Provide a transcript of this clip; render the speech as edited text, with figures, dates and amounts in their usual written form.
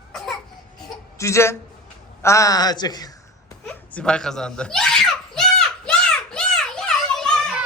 Cüce. Aa, çık. Sibay kazandı.